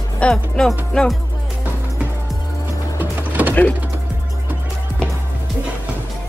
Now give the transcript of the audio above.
Oh, no, no.